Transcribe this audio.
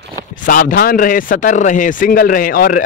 सावधान रहे, सतर्क रहे, सिंगल रहे और।